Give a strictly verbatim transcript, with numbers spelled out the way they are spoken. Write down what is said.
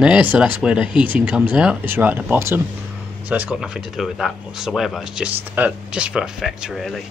There, so that's where the heating comes out. It's right at the bottom. So it's got nothing to do with that whatsoever. It's just, uh, just for effect, really.